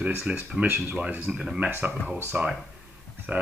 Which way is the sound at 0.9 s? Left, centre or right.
Right.